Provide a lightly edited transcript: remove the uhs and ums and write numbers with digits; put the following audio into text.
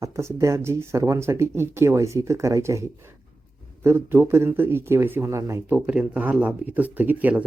आता सध्या जी सर्वांसाठी eKYC तर करायची आहे, तर जोपर्यंत eKYC होणार नाही तोपर्यंत हा लाभ इथं स्थगित केला जाईल.